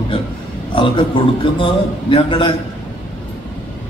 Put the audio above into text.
അതൊക്കെ കൊടുക്കുന്നത് ഞങ്ങളുടെ.